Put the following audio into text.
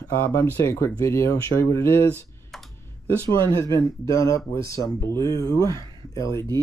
But I'm just taking a quick video, show you what it is. This one has been done up with some blue LED.